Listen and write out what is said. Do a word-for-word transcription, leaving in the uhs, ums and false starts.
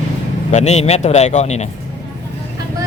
แบบนี้แมตเท่าใดก็นี่นะ?